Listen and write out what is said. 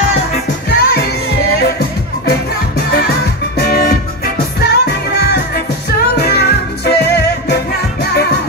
Daję się, nieprawda? Ostatni raz szukam cię, nieprawda?